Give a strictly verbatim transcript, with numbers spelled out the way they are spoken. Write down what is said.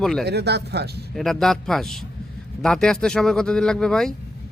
বললেন? এটা দাঁত ফাঁস। এটা দাঁত ফাঁস। দাঁতে আসতে সময় কতদিন লাগবে ভাই?